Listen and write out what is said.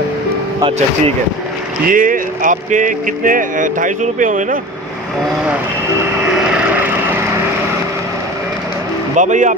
अच्छा ठीक है, ये आपके कितने 250 रुपये हुए ना? बाबा ये।